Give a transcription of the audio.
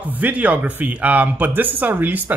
Videography. But this is a really special